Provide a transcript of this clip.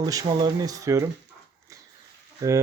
Alışmalarını istiyorum.